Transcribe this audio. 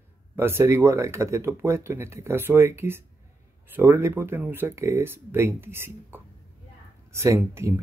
Va a ser igual al cateto opuesto, en este caso X, sobre la hipotenusa, que es 25 centímetros.